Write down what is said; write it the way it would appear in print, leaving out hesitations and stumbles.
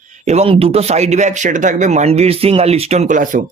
এবং দুটো side back সেটা থাকবে মানবীর সিং আর লিস্টন কোলাসো।